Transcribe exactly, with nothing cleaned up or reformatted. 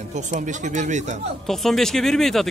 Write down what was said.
Токсон бешке бербей атам. Токсон бешке бербей атат.